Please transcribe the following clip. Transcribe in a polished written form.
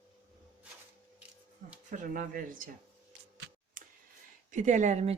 Fırına vereceğim. Pidelerimi